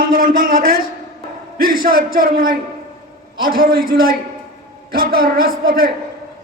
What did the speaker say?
আন্দোলন বাংলাদেশ পীর সাহেব চরমোনাই 18ই জুলাই ঢাকার রাজপথে।